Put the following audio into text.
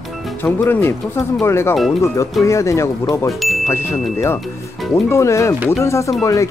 정부르님, 톱사슴벌레가 온도 몇 도 해야 되냐고 물어봐 주셨는데요. 온도는 모든 사슴벌레